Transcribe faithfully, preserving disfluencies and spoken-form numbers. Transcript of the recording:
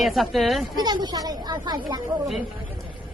Niyə çatdı? Bir də bu uşağı Fazila oğlum.